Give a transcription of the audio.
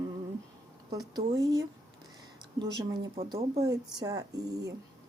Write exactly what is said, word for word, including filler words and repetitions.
Плету її, дуже мені подобається і.